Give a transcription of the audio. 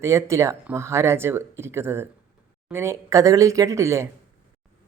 ഹൃദയത്തിലാ മഹാരാജാവ് ഇരിക്കുന്നത്. അങ്ങനെ കഥകളിൽ കേട്ടിട്ടില്ലേ?